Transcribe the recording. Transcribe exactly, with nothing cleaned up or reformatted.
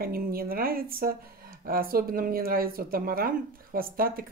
Они мне нравятся. Особенно мне нравится вот амарант, хвостатый.